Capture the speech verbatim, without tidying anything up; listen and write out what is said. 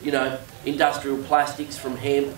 You know, industrial plastics from hemp.